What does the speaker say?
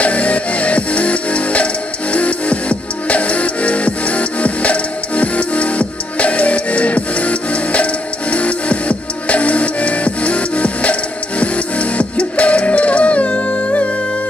You broke my heart.